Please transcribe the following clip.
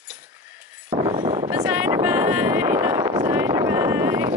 We zijn er bijna, we zijn er bijna.